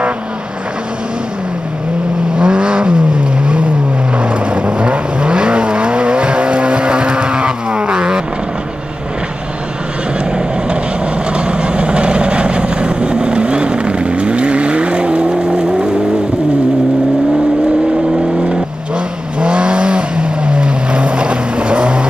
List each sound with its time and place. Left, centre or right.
2.3 s vehicle: right
4.2 s vehicle: right
11.3 s vehicle: right
19.4 s vehicle: right